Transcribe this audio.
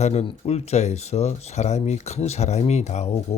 울자에서 사람이 큰 사람이 나오고.